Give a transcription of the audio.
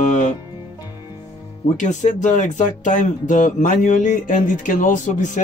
We can set the exact time manually, and it can also be set.